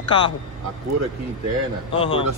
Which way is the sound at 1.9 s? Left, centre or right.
Centre.